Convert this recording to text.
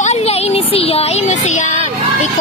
Alya ini siya, imo siya.